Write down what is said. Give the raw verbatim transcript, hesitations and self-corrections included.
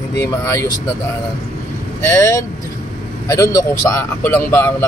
Hindi maayos na daanan. And I don't know kung sa ako lang ba ang.